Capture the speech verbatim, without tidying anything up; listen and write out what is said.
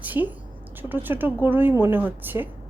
ছোট ছোট গরুই মনে হচ্ছে।